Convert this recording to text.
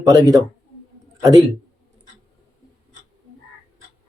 பலவிதம். அதில்.